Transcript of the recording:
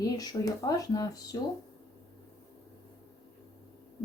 Збільшую аж на всю.